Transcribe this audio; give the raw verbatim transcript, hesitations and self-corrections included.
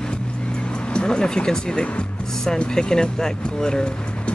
I don't know if you can see the sun picking up that glitter.